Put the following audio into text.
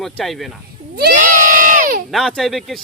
চাইবে না? না চাইবে কি?